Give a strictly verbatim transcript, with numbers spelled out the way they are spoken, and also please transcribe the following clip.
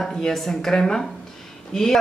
Y es en crema. Y